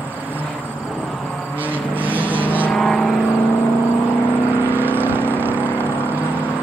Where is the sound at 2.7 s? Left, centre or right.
Centre.